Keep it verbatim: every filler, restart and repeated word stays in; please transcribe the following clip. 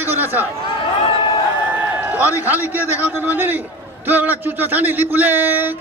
रहेछ। अनि खालि के देखाउँछन् भने नि त्यो एउटा चुच्चो छ नि लिपुले।